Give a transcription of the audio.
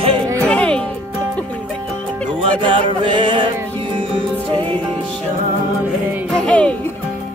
Hey, hey. No, I got a reputation. Hey, hey.